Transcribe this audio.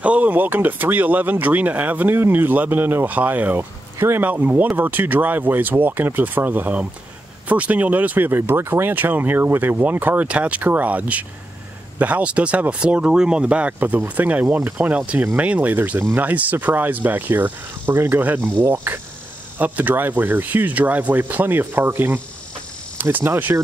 Hello and welcome to 311 Drena Avenue, New Lebanon, Ohio. Here I am out in one of our two driveways walking up to the front of the home. First thing you'll notice, we have a brick ranch home here with a one-car attached garage. The house does have a floor to room on the back, but the thing I wanted to point out to you mainly, there's a nice surprise back here. We're going to go ahead and walk up the driveway here. Huge driveway, plenty of parking. It's not a shared